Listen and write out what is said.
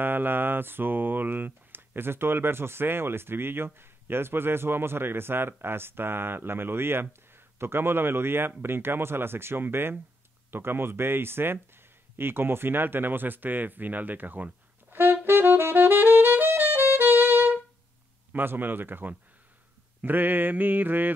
La, sol. Ese es todo el verso C o el estribillo. Ya después de eso vamos a regresar hasta la melodía. Tocamos la melodía, brincamos a la sección B, tocamos B y C, y como final tenemos este final de cajón. Más o menos de cajón. Re, mi, re,